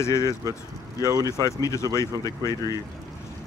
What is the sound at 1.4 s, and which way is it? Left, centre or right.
Speech, left.